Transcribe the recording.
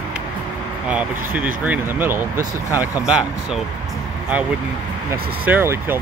But you see these green in the middle. This has kind of come back, so I wouldn't necessarily kill